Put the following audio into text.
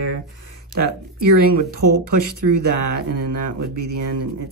That earring would push through that, and then that would be the end, and it